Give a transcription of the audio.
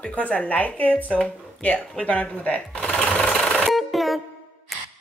Because I like it. So yeah, we're gonna do that.